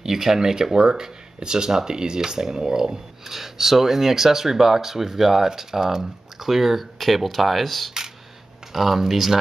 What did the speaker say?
You can make it work. It's just not the easiest thing in the world. So in the accessory box, we've got clear cable ties. These